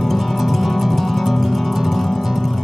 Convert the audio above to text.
(no speech)